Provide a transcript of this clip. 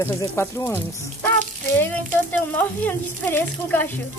Vai fazer 4 anos. Tá pego, então eu tenho 9 anos de experiência com cachorro.